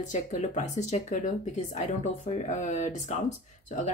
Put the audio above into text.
Check कर लो, prices check कर लो, because I don't offer discounts. So अगर।